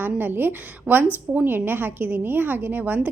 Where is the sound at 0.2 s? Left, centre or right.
Right.